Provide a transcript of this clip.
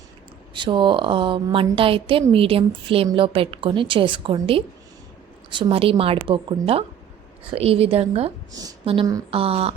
So మంట అయితే medium ఫ్లేమ్లో పెట్టుకొని చేసుకోండి. సో మరీ మాడిపోకుండా. సో ఈ విధంగా మనం.